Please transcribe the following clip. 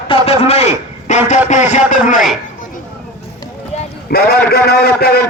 रक्तातच नाही, त्यांच्या पेशातच नाही. बाबा नाव.